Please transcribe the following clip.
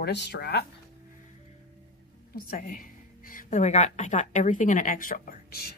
Strap. Let's say, by the way, I got everything in an extra large.